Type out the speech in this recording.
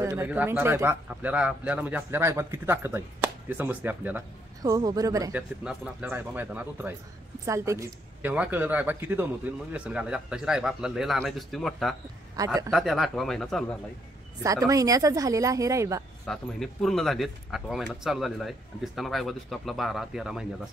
लगेच आपला रायबा आपल्याला म्हणजे आपल्या रायबात किती ताकद आहे ते समजते आपल्याला. हो हो, बरोबर आहे. त्यात तिथनं आपण आपल्या रायबा मैदानात उतरायचं. चालते. आणि तेव्हा कळलं रायबा किती दम होतोय, मग व्यसन घालायचं. आत्ताशी रायबा आपला लय लहान आहे दिसतोय मोठा, आता त्याला 8वा महिना चालू झालाय. 7 महिन्याचा झालेला आहे रायबा. 7 महिने पूर्ण झालेत, 8वा महिना चालू झालेला आहे. आणि दिसताना रायबा दिसतो आपला 12-13 महिन्याचा.